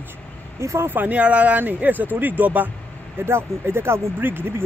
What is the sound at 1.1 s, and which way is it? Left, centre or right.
Speech, right.